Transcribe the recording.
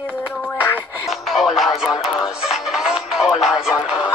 All eyes on us. All eyes on us.